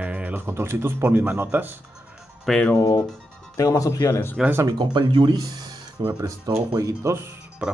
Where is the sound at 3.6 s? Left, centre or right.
Left.